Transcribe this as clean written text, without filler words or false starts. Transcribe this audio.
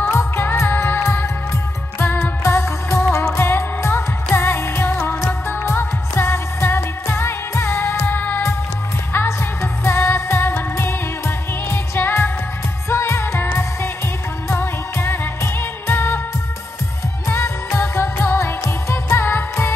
か。万博公園の太陽の塔、久々みたいな。明日さたまにはいいじゃん。そうやなって行くの行かないの。何度ここへ来てたって。